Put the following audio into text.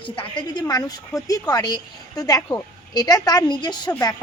তাতে যদি মানুষ ক্ষতি করে, তো দেখো এটা তার নিজস্ব ব্যাপার।